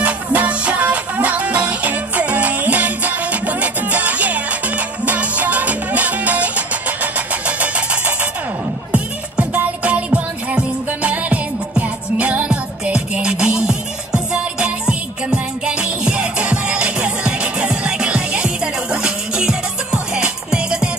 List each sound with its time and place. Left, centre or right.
0.0 s music: right